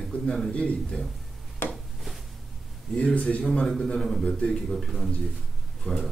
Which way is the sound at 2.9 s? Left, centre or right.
Left.